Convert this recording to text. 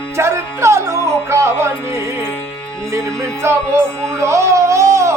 చరిత్రలు కావని నిర్మించబోకుడో.